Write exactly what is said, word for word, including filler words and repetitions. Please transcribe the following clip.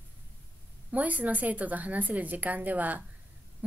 モイスの生徒と話せる時間では。